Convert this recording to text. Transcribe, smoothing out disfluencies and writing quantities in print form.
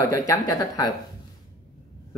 Chỗ chấm cho thích hợp.